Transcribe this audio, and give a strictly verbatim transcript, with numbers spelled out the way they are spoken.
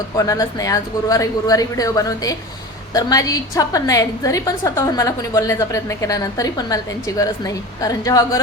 कोणालाच नाही. आज गुरुवारी गुरुवारी व्हिडिओ बनवते, तर माझी इच्छा पण नाही आणि जरी पण स्वतःहून मला कोणी बोलण्याचा प्रयत्न केला ना, तरी पण मला त्यांची गरज नाही, कारण जेव्हा गरज.